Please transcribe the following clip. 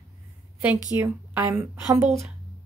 Thank you. I'm humbled.